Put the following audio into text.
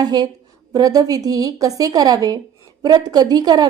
आहेत? व्रतविधी कसे करावे? व्रत कधी करावे?